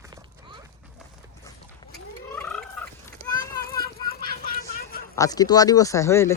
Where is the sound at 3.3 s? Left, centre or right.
Centre.